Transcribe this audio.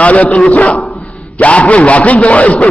आलिहतन उखरा, क्या आप लोग वाकई गवाह इस पर?